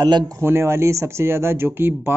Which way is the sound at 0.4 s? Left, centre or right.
Right.